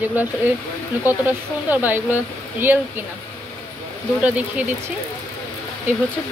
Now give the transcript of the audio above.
যেগুলো আসলে কতটা সুন্দর বা এগুলো রিয়েল কিনা। দুলটা দেখিয়ে দিচ্ছি। এই হচ্ছে।